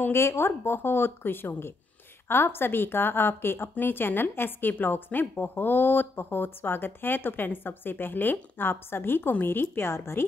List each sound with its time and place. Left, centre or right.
0.1 s speech: left
0.5 s speech: left